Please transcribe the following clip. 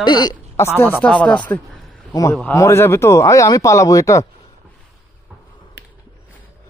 এই, আস্তে আস্তে আস্তে আস্তে, ওমা মরে যাবে তো। আমি পালাবো এটা।